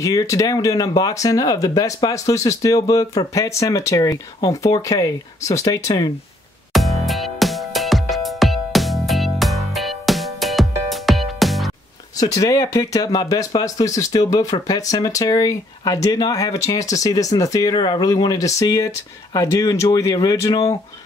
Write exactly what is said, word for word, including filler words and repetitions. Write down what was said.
Here today I'm doing an unboxing of the Best Buy exclusive steelbook for Pet Sematary on four K, so stay tuned. So today I picked up my Best Buy exclusive steelbook for Pet Sematary. I did not have a chance to see this in the theater. I really wanted to see it. I do enjoy the original.